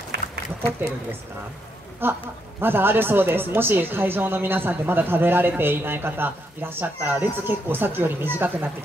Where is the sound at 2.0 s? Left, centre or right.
Right.